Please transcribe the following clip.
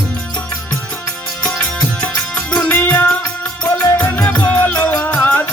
દુનિયા બોલે ને બોલવા.